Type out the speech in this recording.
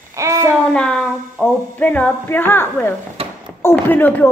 So now, open up your Hot Wheels. Open up your